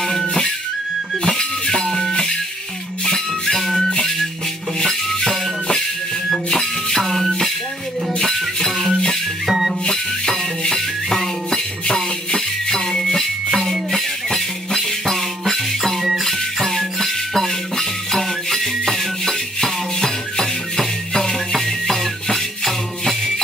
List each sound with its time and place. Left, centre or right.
0.0 s music: centre
1.7 s music: centre
4.8 s music: centre
7.0 s music: centre
8.2 s music: centre
9.5 s music: centre
11.1 s music: centre
12.9 s a sound: centre
15.0 s music: centre